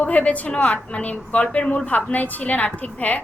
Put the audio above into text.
ভেবেছেনও, মানে গল্পের মূল ভাবনাই ছিলেন আর্থিক ব্যয়।